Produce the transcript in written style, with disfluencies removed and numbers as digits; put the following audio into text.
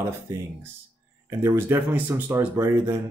Of things. And there was definitely some stars brighter than